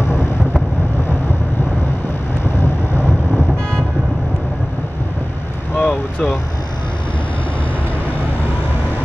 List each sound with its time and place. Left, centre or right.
5.8 s vehicle: left